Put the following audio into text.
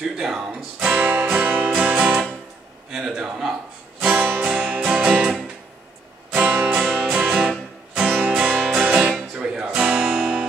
Two downs and a down up. So we have.